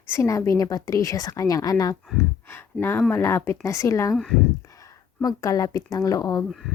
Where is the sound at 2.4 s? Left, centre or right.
Left.